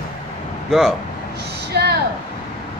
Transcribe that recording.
Go. Show.